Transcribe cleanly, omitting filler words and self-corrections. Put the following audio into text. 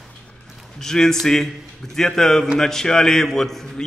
Джинсы где-то в начале, вот.